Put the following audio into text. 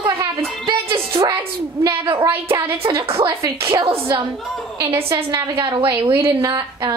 What happens? Ben just drags Nabbit right down into the cliff and kills him. And it says Nabbit got away. We did not.